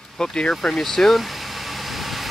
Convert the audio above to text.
Hope to hear from you soon.